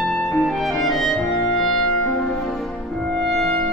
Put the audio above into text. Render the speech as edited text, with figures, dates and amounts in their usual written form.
(no speech)